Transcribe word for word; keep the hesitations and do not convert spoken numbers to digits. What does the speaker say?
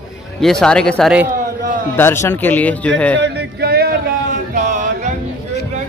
ये सारे के सारे दर्शन के लिए जो है।